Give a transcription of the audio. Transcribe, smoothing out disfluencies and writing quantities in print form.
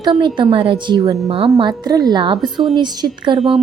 તમે તમારા જીવનમાં માત્ર લાભ સુનિશ્ચિત કરવા.